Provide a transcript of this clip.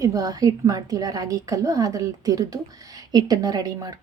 ಹಿಟ್ಟು ಮಾಡ್ತೀವಲ್ಲ ರಾಗಿ ಕಲ್ಲು, ಅದರಲ್ಲಿ ತಿರಿದು ಹಿಟ್ಟನ್ನು ರೆಡಿ.